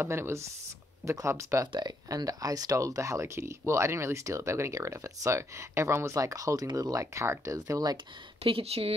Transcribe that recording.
And it was the club's birthday, and I stole the Hello Kitty. Well, I didn't really steal it. They were going to get rid of it. So everyone was like holding little like characters. They were like Pikachu.